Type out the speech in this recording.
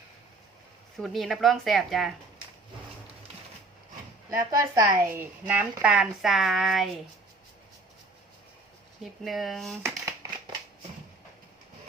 สูตรนี้รับรองแซ่บจ้า แล้วก็ใส่น้ำตาลทราย นิดนึง